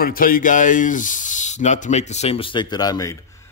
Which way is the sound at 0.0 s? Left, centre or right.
Left.